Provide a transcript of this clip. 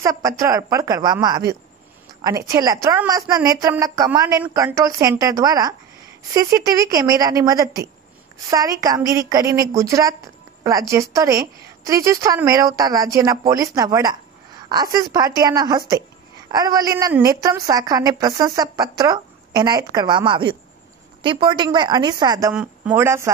પત્ર અર્પણ કરવામાં આવ્યું અને છેલ્લા 3 માસના નેત્રમના command and control centre દ્વારા સીસીટીવી કેમેરાની મદદથી સારી કામગીરી કરીને ગુજરાત રાજ્ય સ્તરે ત્રીજું સ્થાન મેળવતા રાજ્યના પોલીસના વડા આશિષ ભાટિયાના હસ્તે અરવલ્લીના નેત્રમ શાખાને પ્રશંસા પત્ર એનાયત કરવામાં આવ્યું. Reporting by Anis Adam, Modasa.